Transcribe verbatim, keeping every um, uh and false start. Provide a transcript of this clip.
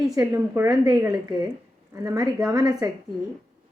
செல்லும் குழந்தைகளுக்கு அந்த மாதிரி கவன சக்தி.